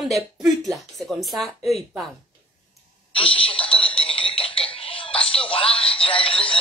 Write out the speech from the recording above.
Des putes là, c'est comme ça, eux ils parlent. Réseaux sociaux, t'attends de dénigrer quelqu'un. Parce que voilà, il a.